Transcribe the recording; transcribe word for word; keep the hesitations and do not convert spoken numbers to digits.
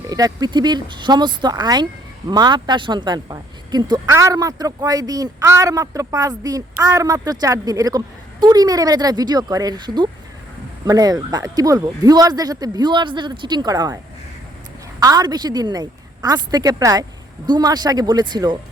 এটা পৃথিবীর সমস্ত আইন, মা তার সন্তান পায়। কিন্তু আর মাত্র কয়দিন, আর মাত্র পাঁচ দিন, আর মাত্র চার দিন, এরকম তুড়ি মেরে মেরে যারা ভিডিও করে, শুধু মানে কি বলবো, ভিউয়ার্সদের সাথে ভিউয়ার্সদের সাথে চিটিং করা হয়। আর বেশি দিন নেই। আজ থেকে প্রায় দু মাস আগে বলেছিল।